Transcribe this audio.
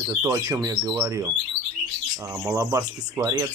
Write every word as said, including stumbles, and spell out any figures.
Это то, о чем я говорил. А, малабарский скворец.